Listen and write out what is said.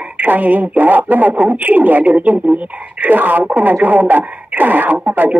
商业运行了。那么从去年这个印尼试航困难之后呢，上海航空呢就。